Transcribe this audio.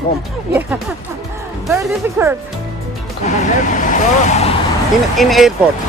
Yeah. Very difficult. In airport.